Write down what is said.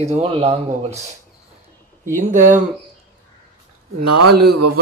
இதுவும் long vowels. இந்த 4.